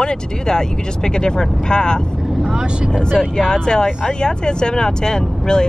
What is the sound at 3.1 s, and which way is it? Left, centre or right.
Speech, centre.